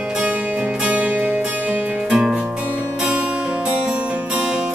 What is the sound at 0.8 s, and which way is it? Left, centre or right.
Music, right.